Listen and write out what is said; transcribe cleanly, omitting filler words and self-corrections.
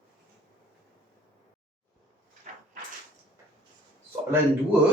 Soalan 2.